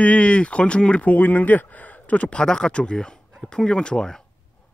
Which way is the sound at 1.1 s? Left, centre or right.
Left.